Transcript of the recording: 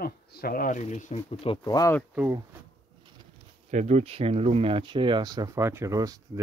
Salariile sunt cu totul altul, te duci în lumea aceea să faci rost de